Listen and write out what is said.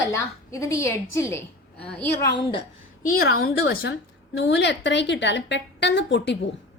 അല്ല, ഇതിന്റെ ഈ എഡ്ജില്ലേ, ഈ റൗണ്ട് വശം നൂല് എത്രയ്ക്ക് ഇട്ടാലും പെട്ടെന്ന് പൊട്ടിപ്പോവും.